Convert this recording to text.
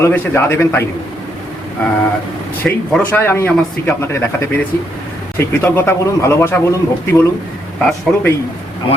ভালোবেসে যা দেবেন তাই নেব। সেই ভরসায় আমি আমার স্ত্রীকে আপনার কাছে দেখাতে পেরেছি। সেই কৃতজ্ঞতা বলুন, ভালোবাসা বলুন, ভক্তি বলুন, তার স্বরূপ এই আমার।